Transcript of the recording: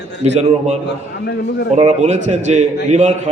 মিজানুর রহমান, ওনারা বলেছেন যে রিমার্ক।